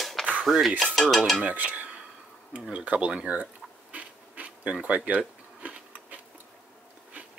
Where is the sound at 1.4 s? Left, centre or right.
Right.